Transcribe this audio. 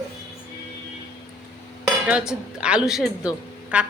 এটা হচ্ছে আলু সেদ্ধ।